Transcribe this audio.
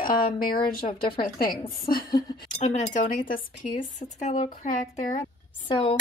A marriage of different things. I'm going to donate this piece. It's got a little crack there. So